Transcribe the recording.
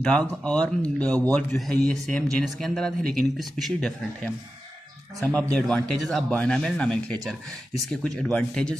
Dog और Wolff जो है ये सेम जेनस के अंदर आते हैं, लेकिन इनकी स्पीशी डिफरेंट है। Some of the advantages of binomial nomenclature, इसके कुछ एडवांटेजेस।